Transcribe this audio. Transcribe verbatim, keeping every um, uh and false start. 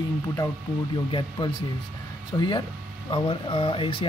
Input output, your gate pulses. So here our uh, A C.